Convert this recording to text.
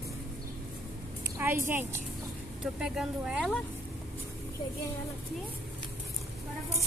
Aí, gente, tô pegando ela. Peguei ela aqui. Agora vamos.